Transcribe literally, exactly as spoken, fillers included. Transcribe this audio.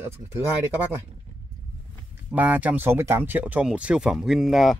Thứ hai đây các bác này. ba trăm sáu mươi tám triệu cho một siêu phẩm Hyundai.